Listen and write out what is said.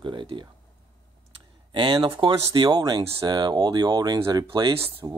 Good idea. And of course the O-rings, all the O-rings are replaced.